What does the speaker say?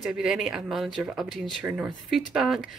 Debbie Rennie, I'm manager of Aberdeenshire North Foodbank.